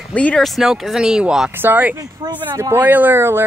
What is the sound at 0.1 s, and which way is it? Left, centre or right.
Speech, centre.